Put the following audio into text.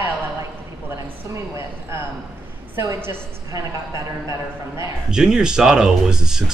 I like the people that I'm swimming with. So it just kind of got better and better from there. Junior Sotto was a